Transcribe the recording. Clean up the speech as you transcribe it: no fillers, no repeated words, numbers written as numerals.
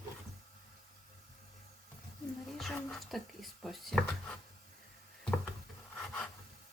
Наріжемо в такий спосіб.